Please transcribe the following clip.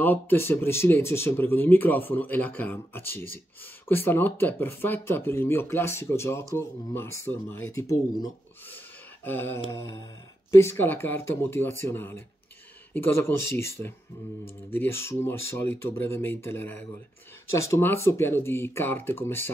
Notte, sempre in silenzio, sempre con il microfono e la cam accesi. Questa notte è perfetta per il mio classico gioco, un must ormai, è tipo 1. Pesca la carta motivazionale. In cosa consiste? Vi riassumo al solito brevemente le regole. C'è sto mazzo pieno di carte come